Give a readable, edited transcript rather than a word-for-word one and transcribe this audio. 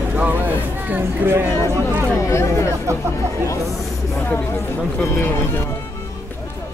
Cancrena, Non ho capito. Non Corleone mi chiamava.